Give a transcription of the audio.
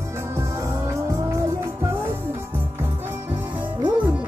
Ahí en Cabaña. Uno.